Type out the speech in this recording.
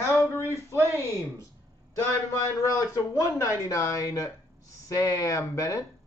Calgary Flames, Diamond Mine Relics to 199, Sam Bennett.